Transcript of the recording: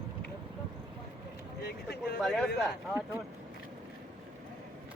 कोण बाल्यास का? हा, छोड.